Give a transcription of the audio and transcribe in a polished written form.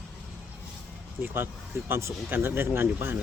นี่คือความสุขของการได้ทำงานอยู่บ้าน